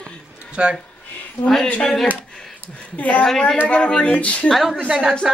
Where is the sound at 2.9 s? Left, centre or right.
Left.